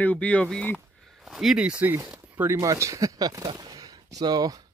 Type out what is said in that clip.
New BOV EDC, pretty much. So.